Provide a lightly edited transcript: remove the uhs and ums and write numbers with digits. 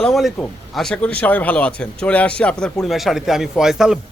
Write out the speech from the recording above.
আসসালামু আলাইকুম, আশা করি সবাই ভালো আছেন। চলে আসছি আপনাদের পূর্ণিমা শাড়িতে। আমি ফয়সাল।